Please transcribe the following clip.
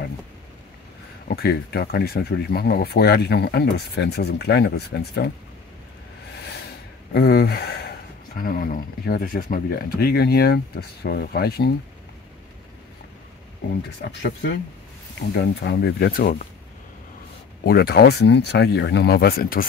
Okay, da kann ich es natürlich machen, aber vorher hatte ich noch ein anderes Fenster, so ein kleineres Fenster. Keine Ahnung. Ich werde das jetzt mal wieder entriegeln hier. Das soll reichen. Und das abstöpseln. Und dann fahren wir wieder zurück. Oder draußen zeige ich euch nochmal was Interessantes.